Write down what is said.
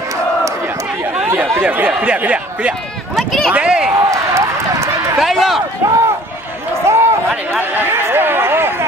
クリアクリアクリアクリアクリアクリアクリア。思いっきり。最後。